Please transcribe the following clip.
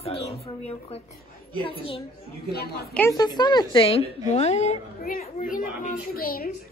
The game for real quick. Pause the game. Yeah, pause the Guys, that's not a thing. What? We're gonna pause the game.